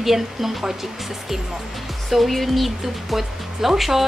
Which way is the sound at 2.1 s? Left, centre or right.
Centre.